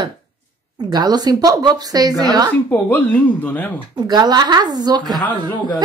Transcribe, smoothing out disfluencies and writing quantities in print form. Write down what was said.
O Galo se empolgou pra vocês, hein, ó. O Galo se empolgou lindo, né, mano? O Galo arrasou, cara. Arrasou, o Galo.